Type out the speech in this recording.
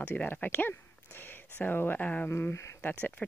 I'll do that if I can. So that's it for